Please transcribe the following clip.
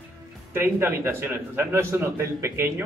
30 habitaciones, o sea, no es un hotel pequeño.